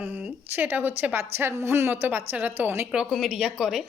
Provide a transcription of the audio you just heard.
সেটা হচ্ছে বাচ্চার মন মতো, বাচ্চারা তো অনেক রকমের ইয়া করে।